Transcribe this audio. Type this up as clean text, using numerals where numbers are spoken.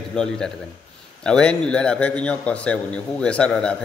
တဘျီလံတၢ်တဂၤန့ၣ် အဝဲနုာ်လီၤဒၣ်ဖဲကညီကီၢ်စဲၣ်ပူၤန့ၣ် ဟူးဂဲၤစးထီၣ်ဒၣ်ဖ